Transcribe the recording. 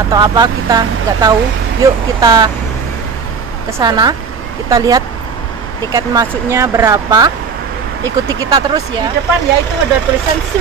Atau apa, kita nggak tahu. Yuk kita ke sana, kita lihat tiket masuknya berapa. Ikuti kita terus ya. Di depan ya itu ada tulisan.